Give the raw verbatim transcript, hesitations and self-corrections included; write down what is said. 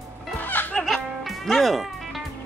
Yeah.